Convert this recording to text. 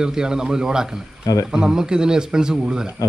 നിർത്തിയാണ് നമ്മൾ ലോഡാക്കുന്നത്. അപ്പം നമുക്ക് ഇതിന് എക്സ്പെൻസ് കൂടുതലാണ്.